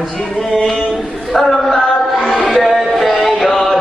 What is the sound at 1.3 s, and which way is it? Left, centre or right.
Chant, centre.